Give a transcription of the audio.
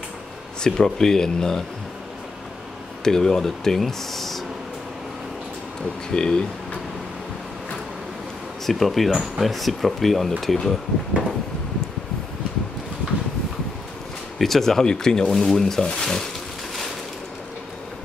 Sit properly and take away all the things. Okay. Sit properly lah. Sit properly on the table. It's just how you clean your own wounds.